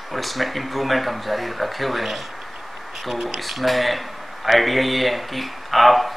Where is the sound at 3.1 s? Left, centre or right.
Centre.